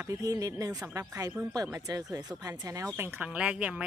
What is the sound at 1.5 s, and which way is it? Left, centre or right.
Speech, right.